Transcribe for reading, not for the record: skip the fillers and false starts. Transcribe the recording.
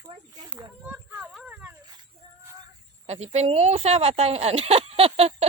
แต่สิเป็นงูซะว่าตังอัน